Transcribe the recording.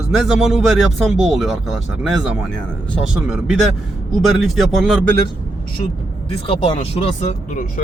Ne zaman Uber yapsam bu oluyor arkadaşlar. Ne zaman yani, şaşırmıyorum. Bir de Uber Lyft yapanlar bilir. Şu diz kapağının şurası. Durun şöyle.